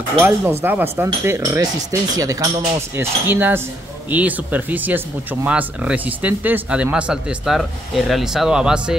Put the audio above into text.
Cual nos da bastante resistencia, dejándonos esquinas y superficies mucho más resistentes. Además, al estar realizado a base